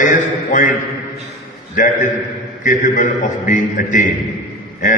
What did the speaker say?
Highest point that is capable of being attained. And